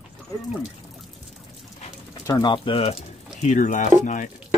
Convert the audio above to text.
Ooh. Turned off the heater last night.